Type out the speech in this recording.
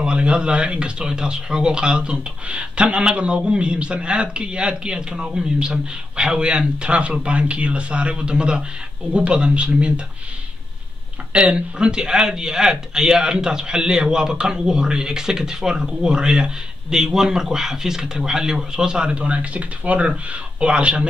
Waa laga hadlaya, inkastoo ay taas xoogoo qaadan doonto. Tan annaga noogu muhiimsan, aadka iyo aadka iyo aadka noogu muhiimsan, waxaa weeyaan travel bankii la saaray wadamada ugu badan Muslimiinta. Runtii aad iyo aad ayaa arrintaas waxaa laleeyahay waaba kan ugu horeeya, executive orderka ugu horeeya. Day one markuu xafiiska tagay, waxaa laleeyahay wuxuu soo saari doonaa executive order oo calashaan.